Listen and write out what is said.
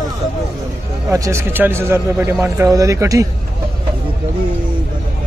अच्छा, इसके 40,000 रुपये पे डिमांड करा हुआ। कटी।